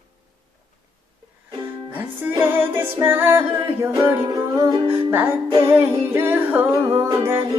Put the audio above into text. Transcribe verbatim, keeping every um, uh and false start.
忘れてしまうよりも待っている方がいい。